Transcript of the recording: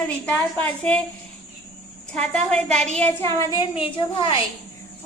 তার পাশে ছাতা হয়ে দাঁড়িয়ে আছে আমাদের মেজো ভাই।